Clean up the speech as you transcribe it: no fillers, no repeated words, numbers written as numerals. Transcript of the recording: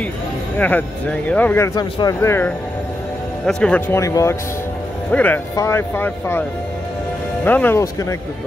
Yeah, dang it. Oh, we got a times 5 there. That's good for 20 bucks. Look at that. 5, 5, 5. None of those connected though.